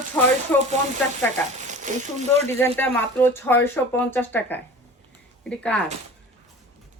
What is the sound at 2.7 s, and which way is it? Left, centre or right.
Speech, centre.